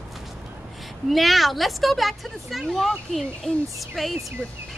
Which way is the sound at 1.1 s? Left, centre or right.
Centre.